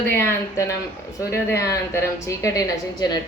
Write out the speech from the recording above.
సూర్యోదయానంతరం చీకటి నశించినట్లు.